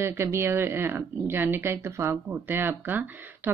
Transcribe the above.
कभी अगर जाने का इत्तेफाक होता है आपका तो।